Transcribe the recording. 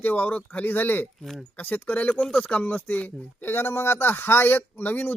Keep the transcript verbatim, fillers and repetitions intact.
ते वावर खाली झाले हम्म. का शेतकऱ्याला कोणतंच काम नसते. हम्म. त्याच्यानं मग आता हा एक नवीन.